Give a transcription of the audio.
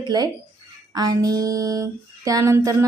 घेतलं आहे आणि त्यानंतर.